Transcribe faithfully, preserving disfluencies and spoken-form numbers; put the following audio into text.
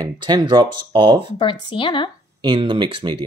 And ten drops of burnt sienna in the mixed medium.